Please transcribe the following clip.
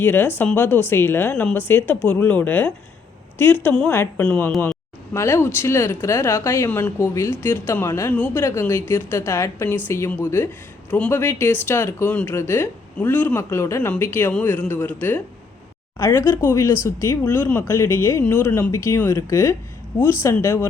செய்கிற சம்பா தோசையில் நம்ம சேர்த்த பொருளோட தீர்த்தமும் ஆட் பண்ணுவாங்க. மலை உச்சியில் இருக்கிற ராக்காயம்மன் கோவில் தீர்த்தமான நூபுரகங்கை தீர்த்தத்தை ஆட் பண்ணி செய்யும்போது ரொம்பவே டேஸ்ட்டாக இருக்குன்றது உள்ளூர் மக்களோட நம்பிக்கையாகவும் இருந்து வருது. அழகர் கோவிலை சுற்றி உள்ளூர் மக்களிடையே இன்னொரு நம்பிக்கையும் இருக்குது. ஊர் சண்டை.